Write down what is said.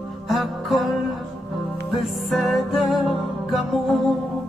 הכל בסדר גמור.